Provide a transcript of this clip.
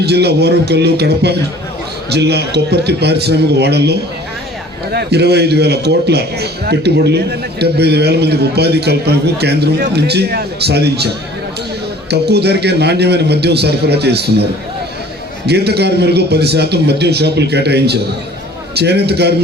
జిల్లా ఓర్వకల్లు, కడప జిల్లా కొప్పర్తి పారిశ్రామిక వాడల్లో 25,000 కోట్ల పెట్టుబడులు, 75,000 మందికి ఉపాధి కల్పనకు కేంద్రం నుంచి సాధించాం. తక్కువ ధరకే నాణ్యమైన మద్యం సరఫరా చేస్తున్నారు. గీత కార్మికులకు 10% మద్యం షాపులు కేటాయించారు. చేనేత కార్మికులు.